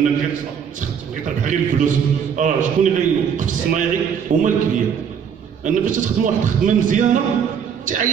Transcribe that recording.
انك غير تبغي تربح غير الفلوس، راه شكون اللي غيوقف الصنايعي؟ هما ال client. أنا فاش تخدم واحد الخدمة مزيانه.